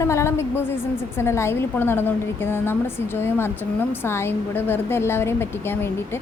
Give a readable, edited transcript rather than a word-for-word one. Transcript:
Malayalam big boss season 6-ന്റെ ലൈവിൽ ഇപ്പോൾ നടന്നുകൊണ്ടിരിക്കുന്നത് നമ്മുടെ സിജോയും അർജുനും സായും കൂടെ വെറുതെ എല്ലാവരെയും പറ്റിക്കാൻ വേണ്ടിയിട്ട്.